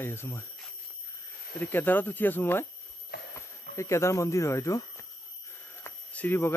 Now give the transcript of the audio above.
আহি আছো মই। এতিয়া কেদাৰত উঠি আছো মই। এই কেদাৰ মন্দিৰ হয় এইটো। চিৰি বগাই।